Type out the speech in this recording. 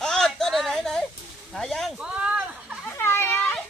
อ๋อต้นไหนไหนหายัง อะไรอ่ะ